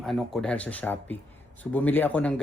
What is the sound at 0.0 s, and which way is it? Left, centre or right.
Speech, centre.